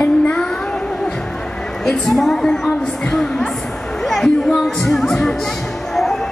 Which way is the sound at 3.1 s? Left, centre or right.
Centre.